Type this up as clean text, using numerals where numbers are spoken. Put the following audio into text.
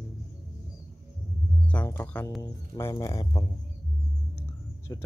Cangkokan meme apple. Sudah.